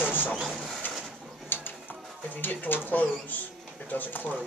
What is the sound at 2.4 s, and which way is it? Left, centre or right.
Speech, left.